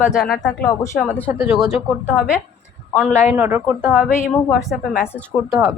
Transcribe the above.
বা জানার থাকলে অবশ্যই আমাদের সাথে যোগাযোগ করতে হবে, অনলাইন অর্ডার করতে হবে, ইমো হোয়াটসঅ্যাপে মেসেজ করতে হবে।